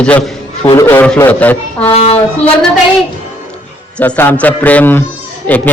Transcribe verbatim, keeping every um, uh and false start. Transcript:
फुल overflow होत आहेत. सुवर्णताई. जसं आमचं प्रेम. एकमेक.